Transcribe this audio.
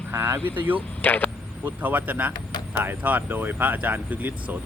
หาวิทยุ พุทธวจนะ ถ่ายทอดโดยพระอาจารย์คึกฤทธิ์โส